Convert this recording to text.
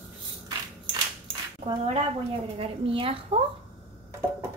Licuadora voy a agregar mi ajo.